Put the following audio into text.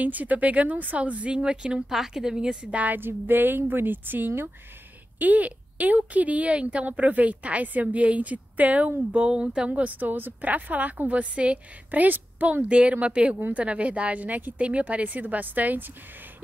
Gente, tô pegando um solzinho aqui num parque da minha cidade, bem bonitinho. E eu queria então aproveitar esse ambiente tão bom, tão gostoso, para falar com você, para responder uma pergunta, na verdade, né, que tem me aparecido bastante.